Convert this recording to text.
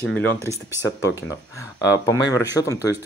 1 350 000 токенов. По моим расчетам, то есть.